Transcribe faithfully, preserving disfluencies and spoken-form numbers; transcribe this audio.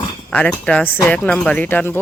আর একটা আছে এক নাম্বারই টানবো।